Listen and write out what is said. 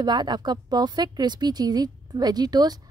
बाद आपका perfect crispy cheesy veggie toast.